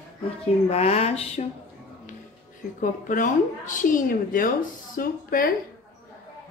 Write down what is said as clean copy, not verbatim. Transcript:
Aqui embaixo. Ficou prontinho, deu super.